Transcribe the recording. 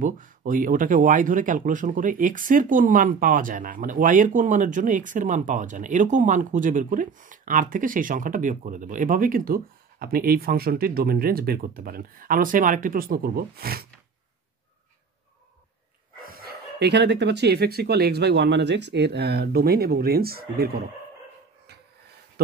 ওটাকে ওয়াই ধরে ক্যালকুলেশন করে এক্স এর কোন মান পাওয়া যায় না, মানে ওয়াই এর কোন মানের জন্য এক্স এর মান পাওয়া যায় না, এরকম মান খুঁজে বের করে আর থেকে সেই সংখ্যাটা বিয়োগ করে দেবো। এভাবেই কিন্তু আপনি এই ফাংশনটির ডোমেন রেঞ্জ বের করতে পারেন। আমরা সেম আরেকটি প্রশ্ন করব। এখানে দেখতে পাচ্ছি f x equal x by one minus x এর ডোমেইন এবং রেঞ্জ বের করো। তো।